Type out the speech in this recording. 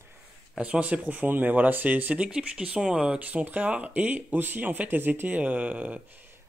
Elles sont assez profondes, mais voilà, c'est des Klipsch qui sont très rares. Et aussi, en fait, elles étaient.